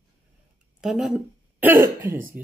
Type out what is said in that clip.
Tanan. Excuse.